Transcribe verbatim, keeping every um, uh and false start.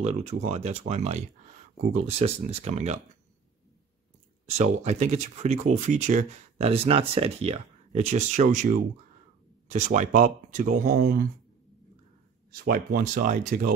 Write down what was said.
Little too hard. That's why my Google Assistant is coming up. So I think it's a pretty cool feature that is not said here. It just shows you to swipe up to go home, swipe one side to go.